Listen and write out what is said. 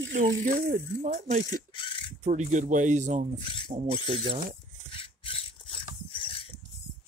Doing good. You might make it pretty good ways on what they got.